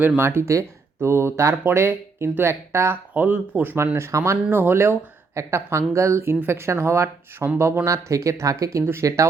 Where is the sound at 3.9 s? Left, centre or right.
Right.